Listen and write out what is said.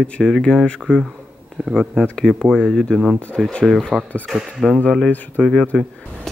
Čia irgi aišku, tai vat net kvėpuoja judinant, tai čia jau faktas, kad benzą leis šitoj vietoj.